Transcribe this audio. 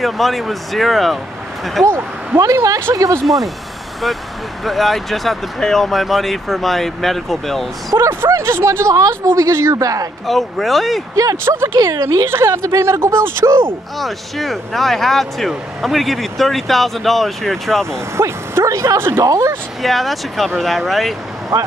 Of money was zero. Well, why don't you actually give us money? But I just have to pay all my money for my medical bills. But our friend just went to the hospital because of your bag. Oh, really? Yeah, it suffocated him. He's gonna have to pay medical bills too. Oh, shoot. Now I have to. I'm gonna give you $30,000 for your trouble. Wait, $30,000? Yeah, that should cover that, right?